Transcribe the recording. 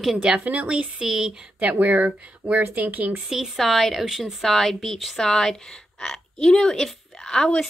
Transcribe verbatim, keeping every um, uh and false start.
You can definitely see that we're, we're thinking seaside, oceanside, beachside. Uh, you know, if I was